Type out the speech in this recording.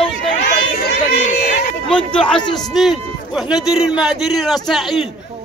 منذ 10 سنين وحنا دايرين رسائل.